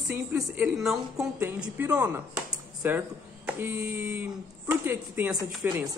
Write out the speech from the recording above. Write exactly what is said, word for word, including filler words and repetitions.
Simples, ele não contém dipirona, certo? E por que que tem essa diferença?